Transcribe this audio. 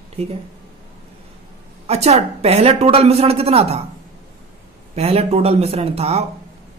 ठीक है। अच्छा, पहले टोटल मिश्रण कितना था? पहले टोटल मिश्रण था।